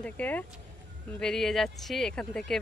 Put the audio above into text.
থেকে বেরিয়ে যাচ্ছি, এখান থেকে।